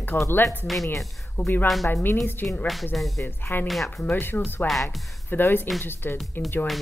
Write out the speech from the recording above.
Called Let's Mini It will be run by Mini student representatives handing out promotional swag for those interested in joining.